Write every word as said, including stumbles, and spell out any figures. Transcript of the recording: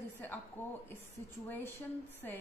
जिससे आपको इस सिचुएशन से।